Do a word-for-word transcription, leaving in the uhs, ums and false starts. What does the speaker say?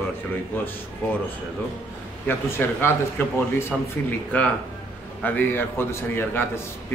Αρχαιολογικός χώρος εδώ. Για τους εργάτες πιο πολύ σαν φιλικά, δηλαδή ερχόντουσαν οι εργάτες.